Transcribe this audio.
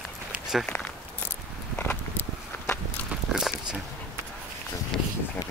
Sit. Good sit, sit. Good sit.